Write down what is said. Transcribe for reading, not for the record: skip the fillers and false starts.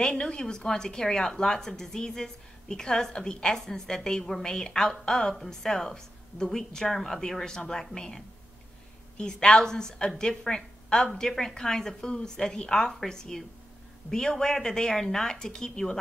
They knew he was going to carry out lots of diseases because of the essence that they were made out of themselves, the weak germ of the original black man. These thousands of different kinds of foods that he offers you, be aware that they are not to keep you alive.